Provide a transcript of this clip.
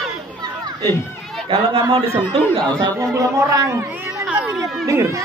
Kalau nggak mau disentuh nggak usah ngumpul sama orang. Denger.